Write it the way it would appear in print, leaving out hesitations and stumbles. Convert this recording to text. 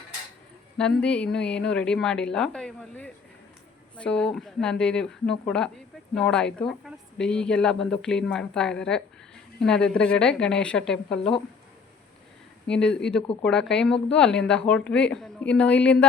ನಂದಿ ಇನ್ನೂ ಏನೂ ರೆಡಿ ಮಾಡಿಲ್ಲ. ಸೊ ನಂದಿನೂ ಕೂಡ ನೋಡಾಯಿತು. ಈಗೆಲ್ಲ ಬಂದು ಕ್ಲೀನ್ ಮಾಡ್ತಾ ಇದ್ದಾರೆ. ಇನ್ನು ಅದು ಎದುರುಗಡೆ ಗಣೇಶ ಟೆಂಪಲ್ಲು. ಇನ್ನು ಇದಕ್ಕೂ ಕೂಡ ಕೈ ಮುಗಿದು ಅಲ್ಲಿಂದ ಹೊರಟ್ವಿ. ಇನ್ನು ಇಲ್ಲಿಂದ.